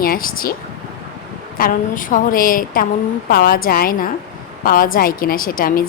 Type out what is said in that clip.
আসছি, কারণ শহরে তেমন পাওয়া যায় না, পাওয়া যায় কিনা সেটা আমি।